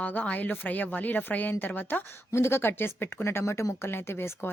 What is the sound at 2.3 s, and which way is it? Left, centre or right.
A woman's voice, left.